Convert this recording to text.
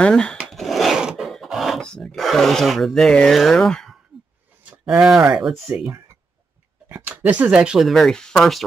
So get those over there. All right, let's see. This is actually the very first